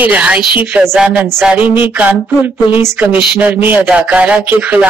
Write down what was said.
रिहायशी फैजान अंसारी ने Kanpur police commissioner में अदाकारा के खिलाफ।